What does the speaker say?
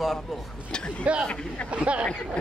Nog.